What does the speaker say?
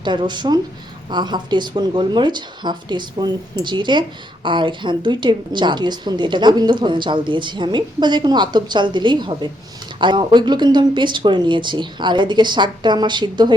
রসুন, হাফ টি স্পুন গোলমরিচ, হাফ টি স্পুন জিরে, আর এখানে 2 টি স্পুন দিয়ে এটা গোবিন্দভোগ চাল দিয়েছি আমি, বা যে কোনো আতপ চাল দিলেই হবে। আর ওইগুলো কিন্তু আমি পেস্ট করে নিয়েছি। আর এদিকে শাকটা আমার সিদ্ধ হয়ে